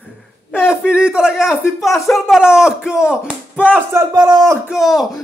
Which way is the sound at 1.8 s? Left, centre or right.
Centre.